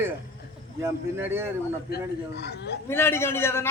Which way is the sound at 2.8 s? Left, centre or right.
Centre.